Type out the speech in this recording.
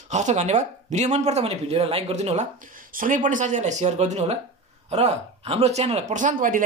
हस् त धन्यवाद। भिडियो मनपर्छ भने भिडियोलाई लाइक गरिदिनु होला, सँगै पढ्ने साथीहरूलाई सेयर गरिदिनु होला र हाम्रो च्यानल प्रशान्त वाइटीलाई।